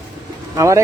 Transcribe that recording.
আমার।